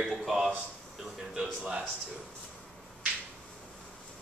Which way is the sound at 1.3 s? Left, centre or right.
Centre.